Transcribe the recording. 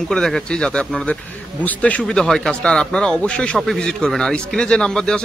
করে দেখাচ্ছি যাতে আপনাদের বুঝতে সুবিধা হয় কাজটা। আর আপনারা অবশ্যই শপে ভিজিট করবেন। আর স্ক্রিনে যে নাম্বার দেওয়া আছে।